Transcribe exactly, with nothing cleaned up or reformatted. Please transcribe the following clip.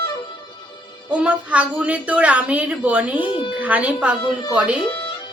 ওমা ফাগুনে তোর আমের বনে ঘ্রাণে পাগল করে।